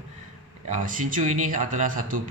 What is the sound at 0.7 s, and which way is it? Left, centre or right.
Speech, right.